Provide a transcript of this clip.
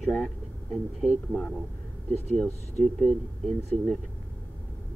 Extract and take model to steal stupid, insignificant.